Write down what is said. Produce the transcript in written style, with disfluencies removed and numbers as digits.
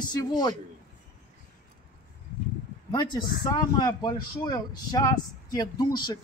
Сегодня, знаете, самое большое сейчас те души,